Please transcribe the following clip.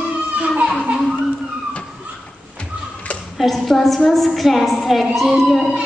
Христос воскрес, радію.